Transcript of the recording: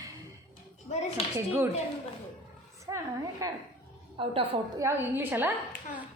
ಬರೀ. Okay, good. Out of out. ಯಾವ English ಅಲ್ಲ? ಹಾಂ.